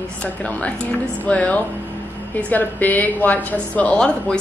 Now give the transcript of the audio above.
He stuck it on my hand as well. He's got a big white chest as well. A lot of the boys